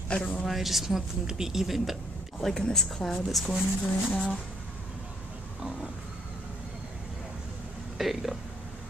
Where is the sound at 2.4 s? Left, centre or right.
Centre.